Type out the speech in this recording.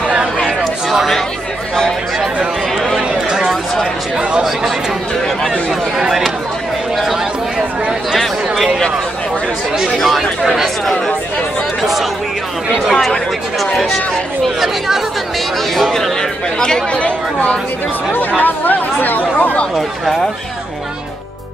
And we started just like a day of organization, not the rest of it. And so we do anything traditional. I mean, other than maybe getting a name wrong, there's really not a lot wrong. Cash.